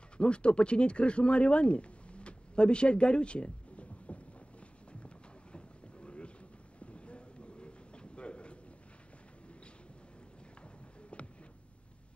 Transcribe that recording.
Ну что, починить крышу Марьи Ивановне? Пообещать горючее?